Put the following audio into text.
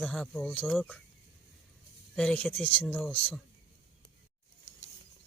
Daha bulduk. Bereketi içinde olsun.